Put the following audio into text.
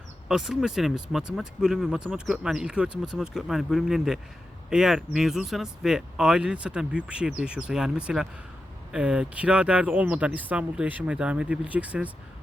Asıl meselemiz matematik bölümü, matematik öğretmenliği, ilköğretim matematik öğretmenliği bölümlerinde eğer mezunsanız ve aileniz zaten büyük bir şehirde yaşıyorsa, yani mesela kira derdi olmadan İstanbul'da yaşamaya devam edebilecekseniz.